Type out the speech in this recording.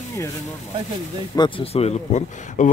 Miere normal. Dați-mi să vedem lupon.